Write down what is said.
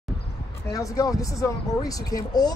Hey, how's it going? This is Maurice, who came all